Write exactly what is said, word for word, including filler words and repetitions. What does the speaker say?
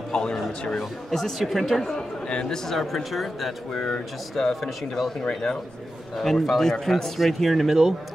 Polymer material. Is this your printer? And this is our printer that we're just uh, finishing developing right now. Uh, and it prints right here in the middle?